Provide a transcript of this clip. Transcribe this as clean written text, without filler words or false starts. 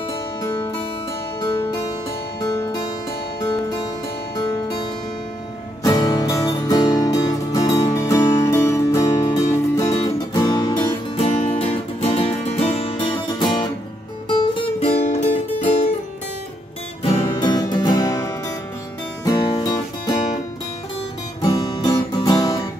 (no speech)